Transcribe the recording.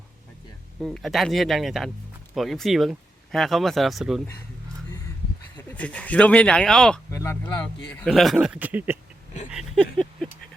มาแจก อาจารย์สิเฮ็ดหยังเนี่ยอาจารย์บอก FC เบิ่งหาเขามาสนับสนุนสิต้องเฮ็ดหยังเอ้า เปิดร้านคาราโอเกะ เลิกเลิก